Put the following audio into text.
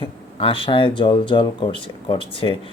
আশায় জ্বলজ্বল করছে।